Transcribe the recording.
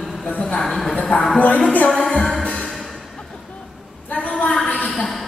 ลักษณะนี้เหมือนจะตาม หวยไม่เกี่ยวอะไรเนี่ย แล้วก็ว่าไงอีกอะ